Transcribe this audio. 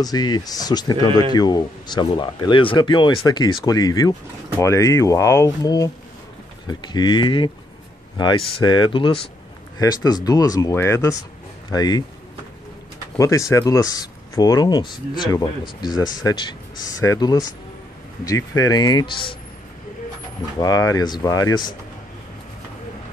E sustentando aqui o celular, beleza? Campeões, tá aqui, escolhi, viu? Olha aí o álbum, aqui, as cédulas, estas duas moedas, aí. Quantas cédulas foram, senhor Barbosa? 17 cédulas diferentes, várias, várias.